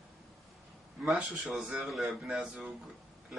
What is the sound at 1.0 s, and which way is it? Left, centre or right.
A man's voice, centre.